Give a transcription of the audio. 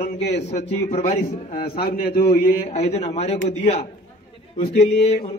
उनके सचिव प्रभारी साहब ने जो ये आयोजन हमारे को दिया, उसके लिए।